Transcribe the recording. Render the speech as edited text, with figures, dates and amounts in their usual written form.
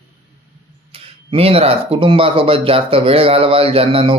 मीन रास, कुटुंबासोबत जास्त वेळ घालवाल. ज्यांना